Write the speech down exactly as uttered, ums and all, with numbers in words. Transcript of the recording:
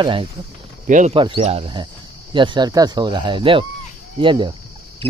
रहे हैं तो पेड़ पर से आ रहे हैं। यह सर्कस हो रहा है। ले ये ले।